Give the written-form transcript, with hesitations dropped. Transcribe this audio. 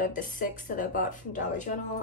Of the 6 that I bought from Dollar General.